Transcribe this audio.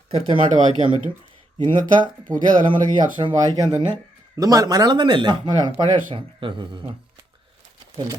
കൃത്യമായിട്ട് വായിക്കാൻ പറ്റും. ഇന്നത്തെ പുതിയ തലമുറയ്ക്ക് ഈ അക്ഷരം വായിക്കാൻ തന്നെ. ഇത് മലയാളം തന്നെയല്ലേ? മലയാളം, പഴയ അക്ഷരം. ഇതല്ല.